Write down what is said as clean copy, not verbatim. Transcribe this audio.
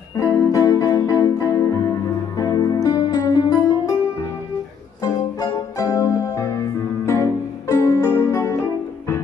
(no speech)